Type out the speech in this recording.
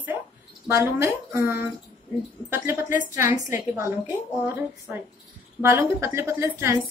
बालों में पतले पतले स्ट्रैंड्स लेके बालों के, और सॉरी बालों के पतले पतले स्ट्रैंड्स।